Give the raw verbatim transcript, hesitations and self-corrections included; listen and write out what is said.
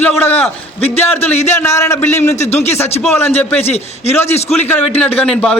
కూడా విద్యార్థులు ఇదే నారాయణ బిల్డింగ్ నుంచి దుంకి చచ్చిపోవాలని చెప్పేసి ఈరోజు ఈ స్కూల్ ఇక్కడ పెట్టినట్టుగా నేను భావి.